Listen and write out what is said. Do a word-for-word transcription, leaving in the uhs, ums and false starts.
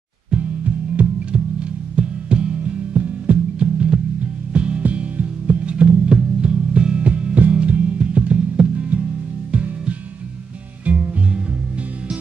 (no speech)